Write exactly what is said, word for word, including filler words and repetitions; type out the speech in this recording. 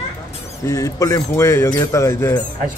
이 입 벌린 붕어에 여기에다가 이제 다시.